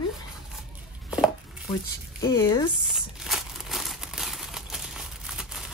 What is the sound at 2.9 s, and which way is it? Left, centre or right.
Crumpling, centre.